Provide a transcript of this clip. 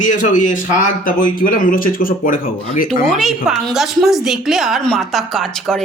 দিয়ে সব ইয়ে শাক, তারপর ওই কি বলে মূলো ছেঁচকো সব পরে খাবো, আগে তোর এই পাঙ্গাস মাছ দেখলে আর মাথা কাজ করে।